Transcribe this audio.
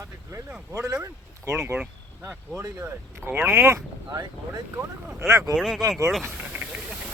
લઈ લે, ઘોડી લેવી ને? ઘોડું, ઘોડું. ના, ઘોડી લેવાય. ઘોડું. હા, એ ઘોડે જ કહો ને કહો. અરે ઘોડું કોણ ઘોડું.